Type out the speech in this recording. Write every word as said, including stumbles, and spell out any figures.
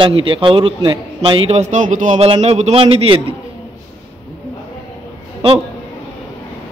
හිටියා කවුරුත් නැහැ. මම ඊට පස්සේ තමයි ඔබතුමා බලන්න ඔබතුමා නිදියෙද්දි. ඔව්.